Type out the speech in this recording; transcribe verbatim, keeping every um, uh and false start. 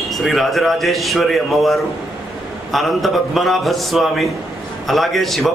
శ్రీ రాజరాజేశ్వరి అమ్మవారు, అనంత పద్మనాభస్వామి, అలాగే శివ.